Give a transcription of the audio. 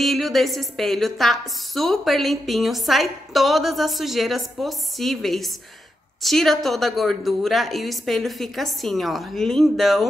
Brilho desse espelho tá super limpinho, sai todas as sujeiras possíveis, tira toda a gordura e o espelho fica assim, ó, lindão.